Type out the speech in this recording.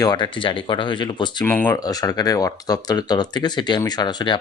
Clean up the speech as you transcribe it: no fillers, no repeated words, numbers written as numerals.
অর্ডারটি জারি করা হয়েছিল পশ্চিমবঙ্গ সরকারের অর্থ দপ্তরের তরফ থেকে, সেটি আমি সরাসরি।